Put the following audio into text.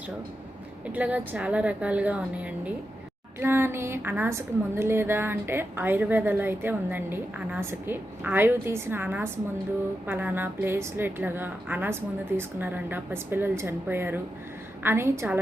ఇట్లాగా చాలా రకాలుగా ఉన్నాయండి. అట్లా అని అనాసకు మందు లేదా అంటే ఆయుర్వేదాలో అయితే ఉందండి. అనాసకి ఆయువు తీసిన అనాస మందు పలానా ప్లేస్లో ఇట్లాగా అనాస మందు తీసుకున్నారంట, పసిపిల్లలు చనిపోయారు అని చాలా.